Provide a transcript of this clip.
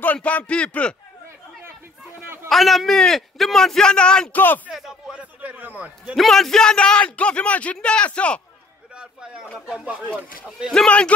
Gun pan people. And I me, the man fi under handcuff. The man fi under handcuff, the man shouldn't there so. The man go.